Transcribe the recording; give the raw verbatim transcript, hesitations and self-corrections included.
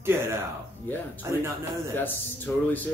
Get out. Yeah. I did not know that. That's totally serious.